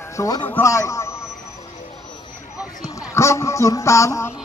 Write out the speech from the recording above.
Số điện thoại 098.